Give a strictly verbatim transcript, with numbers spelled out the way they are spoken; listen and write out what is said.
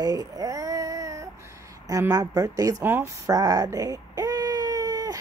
Eh. And my birthday's on Friday. Eh.